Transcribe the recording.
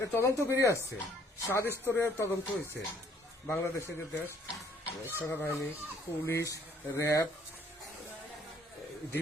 তদন্ত বেরিয়ে আসছে, 7 স্তরের তদন্ত হয়েছে। বাংলাদেশের যে দেশ, সেনাবাহিনী, পুলিশ, র্যাব।